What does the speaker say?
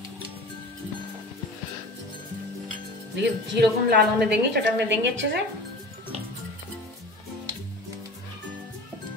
देखिए जीरों को हम लाल होने देंगे, चटकने देंगे अच्छे से।